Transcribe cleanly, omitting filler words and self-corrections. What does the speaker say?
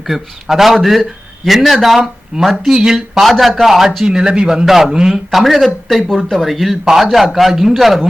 அதாவது என்னதான் மத்தியில் பாஜக ஆட்சி நிலவி வந்தாலும் தமிழகத்தை பொறுத்தவரையில் பாஜக இன்றளவும்